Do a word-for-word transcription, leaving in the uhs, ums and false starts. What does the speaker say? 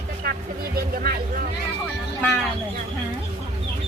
จะกลับสวีเดนเดี๋ยวมาอีกรอบ มาเลยฮะ